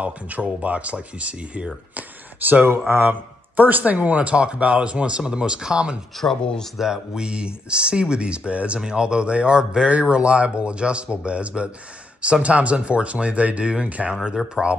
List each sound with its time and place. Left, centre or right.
0.0 s speech: right
2.9 s speech: right; by 5.9 s centre
6.4 s speech: centre
6.8 s speech: centre